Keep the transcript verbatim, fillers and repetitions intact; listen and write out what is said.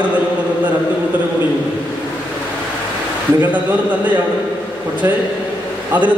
നിന്ന രണ്ട് കൂട്ടരും കൂടിയുണ്ട്. നിങ്ങളുടെ അധ്വാനം തന്നെയാണ്, പക്ഷേ അതിന്.